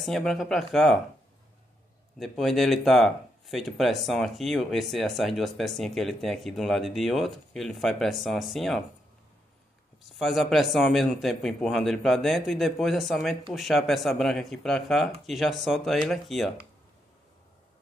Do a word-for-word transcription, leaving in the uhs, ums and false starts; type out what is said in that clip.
Pecinha branca pra cá, ó. Depois dele tá feito pressão aqui, esse, essas duas pecinhas que ele tem aqui de um lado e de outro, ele faz pressão assim, ó. Faz a pressão ao mesmo tempo empurrando ele para dentro e depois é somente puxar a peça branca aqui para cá, que já solta ele aqui, ó.